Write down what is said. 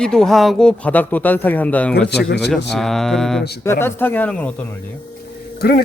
하고 바닥도 따뜻하게 한다는 말씀하시는 거죠? 그렇지. 그렇지. 따뜻하게 하는 건 어떤 원리예요? 그러니까.